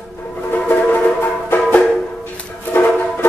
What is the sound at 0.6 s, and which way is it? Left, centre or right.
Music, left.